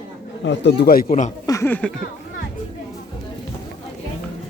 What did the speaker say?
아, 또 누가 있구나.